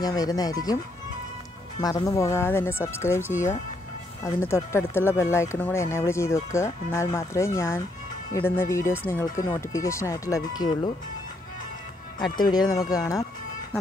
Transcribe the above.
ഞാൻ വരുന്നതായിരിക്കും. മറന്നു പോകാതെ എന്നെ സബ്സ്ക്രൈബ് ചെയ്യുക. അതിന് തൊട്ടടുത്തുള്ള ബെല്ലൈക്കണും കൂടെ എനേബിൾ ചെയ്ത് വെക്കുക. എന്നാൽ മാത്രമേ ഞാൻ ഇടുന്ന വീഡിയോസ് നിങ്ങൾക്ക് നോട്ടിഫിക്കേഷനായിട്ട് ലഭിക്കുകയുള്ളൂ. അടുത്ത വീഡിയോയിൽ നമുക്ക് കാണാം.